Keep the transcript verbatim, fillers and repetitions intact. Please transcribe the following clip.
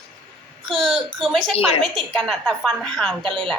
คือคือไม่ใช่ฟันไม่ติดกันอะแต่ฟันห่างกันเลยแหละ